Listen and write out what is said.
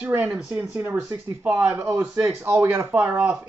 Random CNC number 6506. All we got to fire off